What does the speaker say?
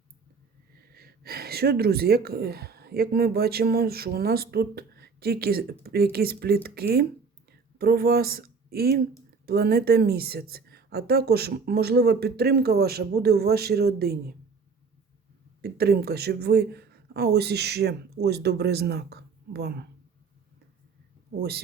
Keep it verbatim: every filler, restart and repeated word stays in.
Що, друзі, як, як ми бачимо, що у нас тут тільки якісь плітки про вас і планета Місяць. А також, можливо, підтримка ваша буде у вашій родині. Підтримка, щоб ви. А ось іще, ось добрий знак вам. Ось.